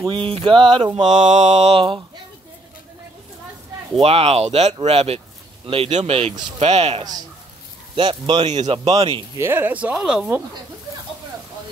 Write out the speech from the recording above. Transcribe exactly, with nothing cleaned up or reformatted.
We got them all. Yeah, we did. The golden egg was the last day. Wow, that rabbit laid them eggs fast. That bunny is a bunny. Yeah, that's all of them. Okay, who's gonna open up all